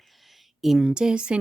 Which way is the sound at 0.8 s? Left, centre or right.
Centre.